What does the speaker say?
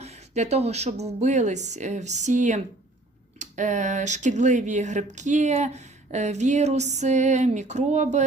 для того, щоб вбились всі шкідливі грибки, віруси, мікроби.